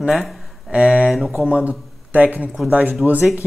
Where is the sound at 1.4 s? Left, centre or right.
Right.